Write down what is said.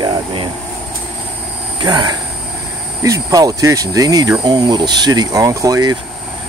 God, man. God. These politicians, they need their own little city enclave.